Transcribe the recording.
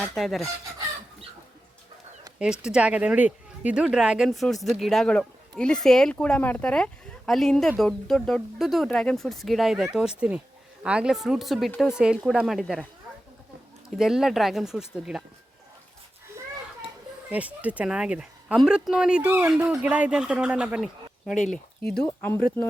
ಮಾಡ್ತಾ ಇದ್ದಾರೆ. ಎಷ್ಟು ಜಾಗ ಇದೆ ನೋಡಿ. ಇದು ಡ್ರ್ಯಾಗನ್ ಫ್ರೂಟ್ಸ್ದು ಗಿಡಗಳು. ಇಲ್ಲಿ ಸೇಲ್ ಕೂಡ ಮಾಡ್ತಾರೆ. ಅಲ್ಲಿ ಹಿಂದೆ ದೊಡ್ಡ ದೊಡ್ಡ ದೊಡ್ಡದು ಡ್ರ್ಯಾಗನ್ ಫ್ರೂಟ್ಸ್ ಗಿಡ ಇದೆ, ತೋರಿಸ್ತೀನಿ. ಆಗಲೇ ಫ್ರೂಟ್ಸು ಬಿಟ್ಟು ಸೇಲ್ ಕೂಡ ಮಾಡಿದ್ದಾರೆ. ಇದೆಲ್ಲ ಡ್ರ್ಯಾಗನ್ ಫ್ರೂಟ್ಸ್ದು ಗಿಡ, ಎಷ್ಟು ಚೆನ್ನಾಗಿದೆ. ಅಮೃತ್ ನೋನಿದು ಒಂದು ಗಿಡ ಇದೆ ಅಂತ ನೋಡೋಣ ಬನ್ನಿ. ನೋಡಿ ಇಲ್ಲಿ, ಇದು ಅಮೃತ್.